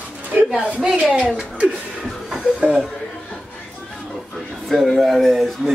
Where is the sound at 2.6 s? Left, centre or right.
Centre.